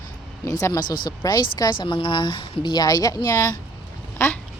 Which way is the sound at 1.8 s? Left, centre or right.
Left.